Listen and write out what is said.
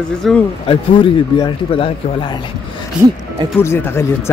ځو ای پورې BRT په دغه کې ولاړ دی، ای پورې ځای ته غلی.